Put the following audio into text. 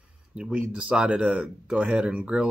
We decided to go ahead and grill